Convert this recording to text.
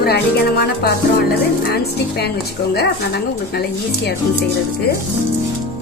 ஒரு அடிகனமான பாத்திரம் அல்லது நான்ஸ்டிக் பேன் வச்சுக்கோங்க. அப்படின்னா தாங்க உங்களுக்கு நல்லா ஈஸியாக இருக்கும் செய்கிறதுக்கு.